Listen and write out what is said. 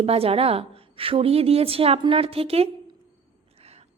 বা যারা সরিয়ে দিয়েছে আপনার থেকে।